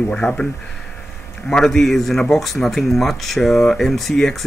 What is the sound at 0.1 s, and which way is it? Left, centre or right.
Speech, centre.